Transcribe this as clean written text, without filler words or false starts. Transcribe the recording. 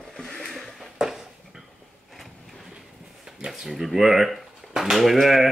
That's some good work. Nearly there.